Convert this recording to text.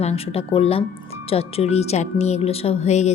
মাংসটা করলাম, চচ্চড়ি চাটনি এগুলো সব হয়ে গেছে।